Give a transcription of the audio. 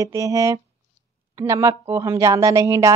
लेते हैं। नमक को हम ज़्यादा नहीं डाल।